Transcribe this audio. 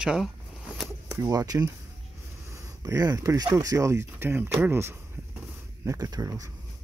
Chow, if you're watching. But yeah, it's pretty stoked to see all these damn turtles. NECA turtles.